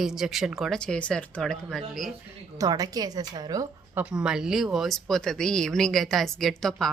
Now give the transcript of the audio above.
Injection కూడా చేశారు తొడకి, మళ్ళీ తొడకి వేసేసారు. పాపం మళ్ళీ వాసిపోతుంది. ఈవినింగ్ అయితే ఐస్ గేట్తో.